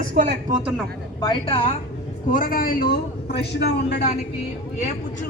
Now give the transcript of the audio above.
చేసుకోలేకపోతున్నాం. బయట కూరగాయలు ఫ్రెష్గా ఉండడానికి ఏ పుచ్చు.